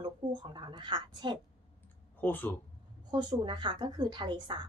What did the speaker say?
นกฮูกของเรานะคะ เช่น 호수, โฮซูนะคะก็คือทะเลสาบ